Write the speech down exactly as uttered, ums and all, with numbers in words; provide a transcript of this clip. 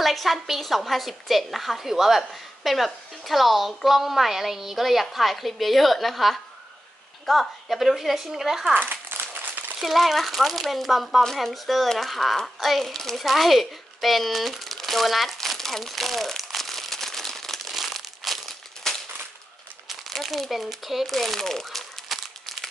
คอลเลกชันปี สองพันสิบเจ็ด นะคะ ถือว่าแบบเป็นแบบฉลองกล้องใหม่อะไรอย่างนี้ ก็เลยอยากถ่ายคลิปเยอะๆนะคะ ก็เดี๋ยวไปดูทีละชิ้นกันเลยค่ะ ชิ้นแรกนะคะก็จะเป็นปอมปอมแฮมสเตอร์นะคะ เอ้ย ไม่ใช่ เป็นโดนัทแฮมสเตอร์ ก็จะมีเป็นเค้ก rainbow ค่ะ